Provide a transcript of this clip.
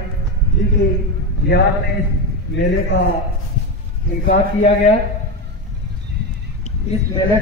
जी की याद में इस मेले का इनकार किया गया। इस मेले।